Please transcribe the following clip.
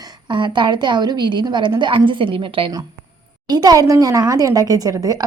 താഴത്തെ ആ ഒരു വീതി എന്ന് പറയുന്നത് 5 സെൻറ്റിമീറ്റർ ആയിരുന്നു. ഇതായിരുന്നു ഞാൻ ആദ്യം ഉണ്ടാക്കിയ ചെറുത്.